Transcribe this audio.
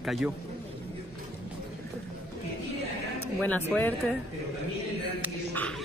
Cayó. Buena suerte.